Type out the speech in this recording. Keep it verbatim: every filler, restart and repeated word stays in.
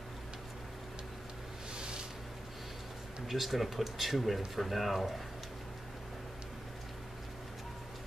I'm just gonna put two in for now.